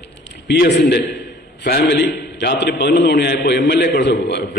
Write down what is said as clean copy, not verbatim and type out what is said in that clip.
PS-ന്റെ family രാത്രി 11 മണിയായപ്പോൾ MLA.